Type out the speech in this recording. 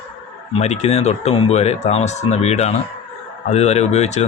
മരിക്കുന്നതിന് തൊട്ട് മുമ്പ് വരെ താമസിച്ചിരുന്ന വീടാണ്. അതുവരെ ഉപയോഗിച്ചിരുന്ന.